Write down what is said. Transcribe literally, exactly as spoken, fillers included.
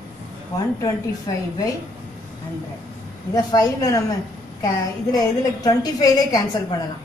One twenty five by hundred. இதை ஃபைவ்ல நம்ம க இதில் இதில் டுவெண்ட்டி ஃபைவ்லேயே கேன்சல் பண்ணலாம்.